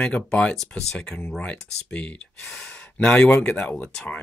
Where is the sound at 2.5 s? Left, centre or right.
Left.